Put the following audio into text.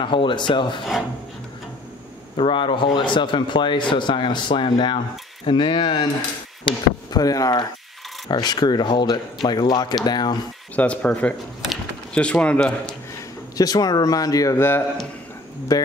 Hold itself. The rod will hold itself in place so it's not going to slam down. And then we'll put in our screw to hold it, like lock it down. So that's perfect. Just wanted to remind you of that.